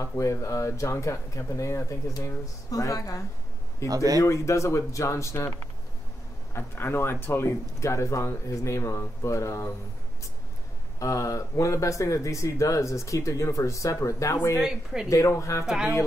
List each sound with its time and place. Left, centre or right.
0.0 s speech: left
3.8 s speech: right
4.2 s speech: left
6.5 s speech: left
11.0 s speech: left
14.6 s a woman's voice: centre
15.0 s speech: left
15.6 s a woman's voice: centre